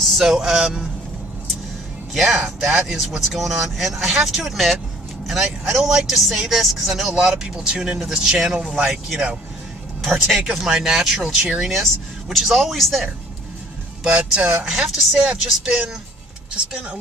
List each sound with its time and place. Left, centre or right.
0.2 s speech: centre
2.1 s speech: centre
10.0 s speech: centre
14.0 s speech: centre